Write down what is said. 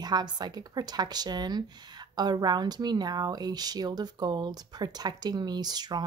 Have psychic protection around me now, a shield of gold protecting me strong.